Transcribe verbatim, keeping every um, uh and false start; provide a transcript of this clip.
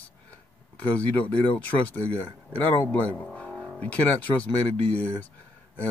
Because you don't, they don't trust that guy. And I don't blame him. You cannot trust Manny Diaz.